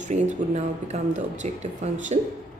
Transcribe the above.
Constraints would now become the objective function.